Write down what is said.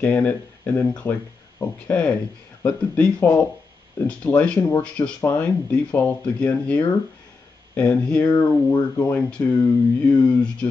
Scan it and then click OK. Let the default installation works just fine. Default again here. And here we're going to use just